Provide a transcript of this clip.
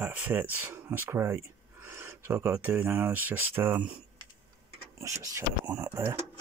That fits. That's great. So what I've got to do now is just let's just set that one up there.